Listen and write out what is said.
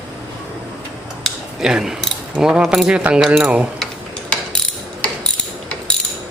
Yan. Kung mapapansin nyo, tanggal na oh.